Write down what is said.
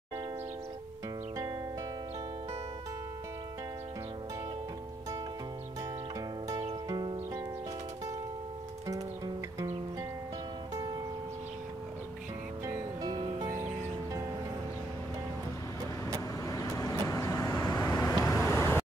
I'll keep you in the.